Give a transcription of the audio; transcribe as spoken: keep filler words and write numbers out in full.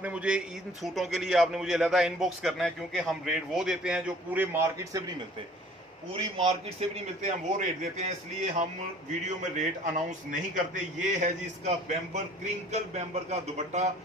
मुझे इन सूटों के लिए आपने मुझे अलहदा इनबॉक्स करना है, क्योंकि हम रेट वो देते हैं जो पूरे मार्केट से भी नहीं मिलते, पूरी मार्केट से भी नहीं मिलते, हम वो रेट देते हैं, इसलिए हम वीडियो में रेट अनाउंस नहीं करते। ये है जी इसका बेम्बर, क्रिंकल बेम्बर का दुपट्टा।